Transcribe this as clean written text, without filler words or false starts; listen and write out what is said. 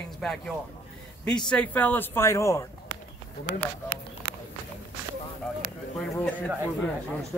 Backyard. Be safe, fellas. Fight hard. Play the rules before the match. You understand?